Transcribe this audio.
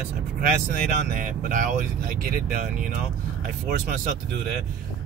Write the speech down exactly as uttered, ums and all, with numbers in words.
I procrastinate on that, but I always, I get it done, you know. I force myself to do that.